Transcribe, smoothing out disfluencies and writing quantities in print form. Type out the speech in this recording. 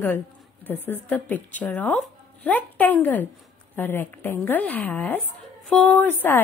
This is the picture of rectangle. A rectangle has four sides.